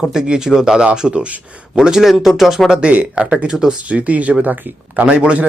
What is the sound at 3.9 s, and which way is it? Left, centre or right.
Speech, right.